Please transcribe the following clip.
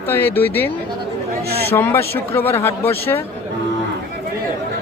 সপ্তাহে 2 দিন, সোমবার শুক্রবার হাট বসে।